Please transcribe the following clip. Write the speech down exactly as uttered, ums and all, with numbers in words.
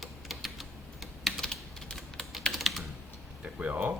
음, 됐고요.